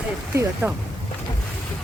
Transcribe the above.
എത്തി കേട്ടോ.